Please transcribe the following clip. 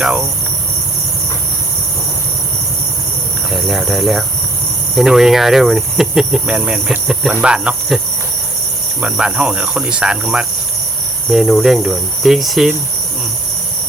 ก่า ได้แล้วได้แล้ว เมนูง่ายๆเด้อมื้อนี้ แม่นแม่นแม่นบ้านๆเนาะ บ้านๆเฮาเนี่ยคนอีสานก็มัก เมนูเร่งด่วนปิ้งซีน อืม